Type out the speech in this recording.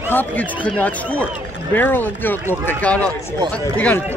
Hopkins could not score. Maryland, look, they got a.